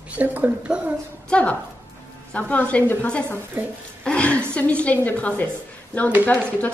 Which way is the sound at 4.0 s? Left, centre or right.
Centre.